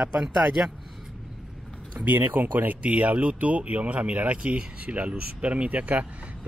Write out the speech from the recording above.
La pantalla viene con conectividad Bluetooth y vamos a mirar aquí si la luz permite acá.